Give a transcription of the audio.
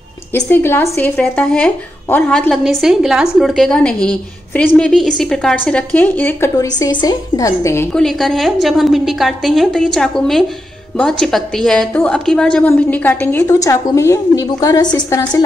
इससे गिलास सेफ रहता है और हाथ लगने से गिलास लुढ़केगा नहीं। फ्रिज में भी इसी प्रकार से रखें, एक कटोरी से इसे ढक दें। को लेकर है, जब हम भिंडी काटते हैं तो ये चाकू में बहुत चिपकती है, तो अब की बार जब हम भिंडी काटेंगे तो चाकू में ये नींबू का रस इस तरह से।